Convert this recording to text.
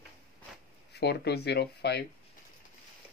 4205.